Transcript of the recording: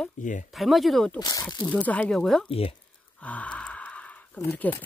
예. 달맞이도 또 같이 넣어서 하려고요? 예. 아, 그럼 이렇게.